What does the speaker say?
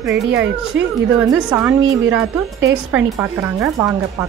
Ready ஆயிடுச்சு. இது வந்து சான்வி விராத்தும் டேஸ்ட் பண்ணி பார்க்குறாங்க. வாங்க பார்க்கலாம்.